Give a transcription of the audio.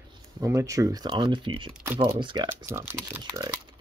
Moment of truth on the Fusion. Evolving Skies, not Fusion Strike.